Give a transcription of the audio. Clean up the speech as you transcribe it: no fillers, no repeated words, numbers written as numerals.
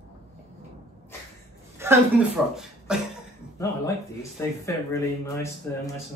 And in the front. No, I like these. They fit really nice. They're nice and